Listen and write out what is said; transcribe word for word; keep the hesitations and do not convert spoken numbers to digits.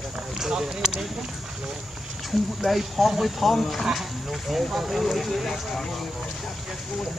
ឈូដីផងមួយផង។